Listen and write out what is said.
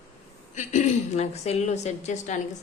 నాకు cell set చేయడానికి.